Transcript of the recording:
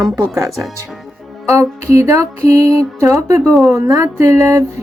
Pokazać. Okidoki, to by było na tyle.